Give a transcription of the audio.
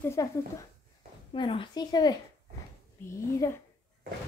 Se asustó. Bueno, así se ve. Mira.